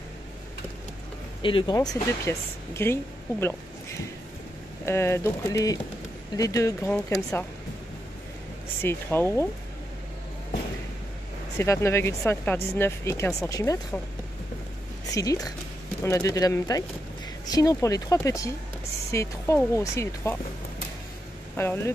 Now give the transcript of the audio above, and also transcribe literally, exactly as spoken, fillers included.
Et le grand, c'est deux pièces, gris ou blanc. Euh, donc les, les deux grands comme ça, c'est trois euros. C'est vingt-neuf virgule cinq par dix-neuf et quinze centimètres. six litres. On a deux de la même taille. Sinon, pour les trois petits, c'est trois euros aussi les trois. Alors le